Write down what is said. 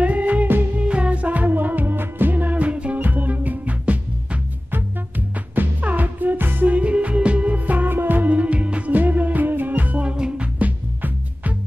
As I walk in a Riverton, I could see families living in a slum.